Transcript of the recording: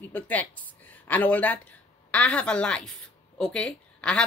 People text and all that. I have a life, okay? I have